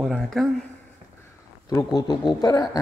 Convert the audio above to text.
Por acá. Truco, tucu, para.